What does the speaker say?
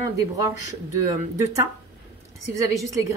Des branches de thym. Si vous avez juste les grains.